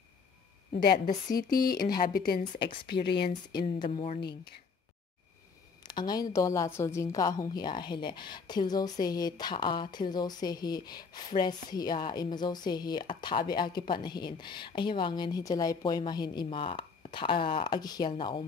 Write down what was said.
That the city inhabitants experience in the morning. Angaina dola chu jingkah hung hi ahile, thil jouse hi thah a, thil jouse hi fresh hi a, ima jouse hi athah beh a kipat ahin. Ahivangin hiche lai poem a hin ima thah a, akikhelna aum.